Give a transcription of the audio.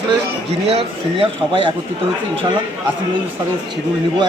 Junior senior সবাই একত্রিত হয়েছে। ইনশাল্লাহ আসিফ নজরুল স্যারের শিডিউল নিব।